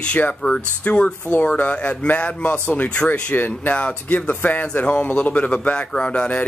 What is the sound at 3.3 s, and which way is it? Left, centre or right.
Speech, left.